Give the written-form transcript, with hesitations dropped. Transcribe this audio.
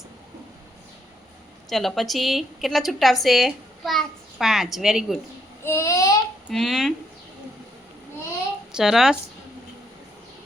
ચલો, પછી કેટલા છૂટા આવશે? પાંચ. પાંચ, વેરી ગુડ. એક. બે. સરસ.